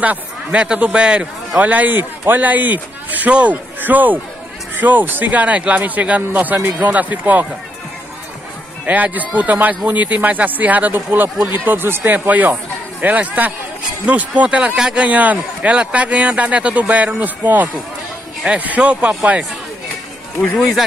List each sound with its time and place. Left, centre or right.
0.0 s a man's voice: centre
8.8 s a man's voice: centre